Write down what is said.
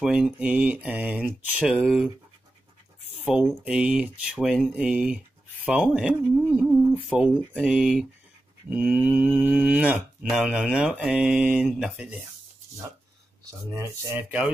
20 and 2, 40, 25, 40, no, no, no, no, and nothing there. No. So now it's how it goes.